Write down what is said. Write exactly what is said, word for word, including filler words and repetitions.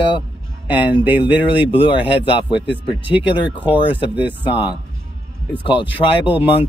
And they literally blew our heads off with this particular chorus of this song. It's called Tribal Monkey.